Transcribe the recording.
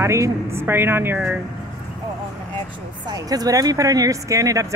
Body, spraying on your... Oh, on the actual site. Because whatever you put on your skin, it absorbs.